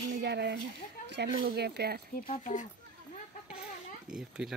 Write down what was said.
जा रहे हैं, चालू हो गया प्यार। ये पापा। ये।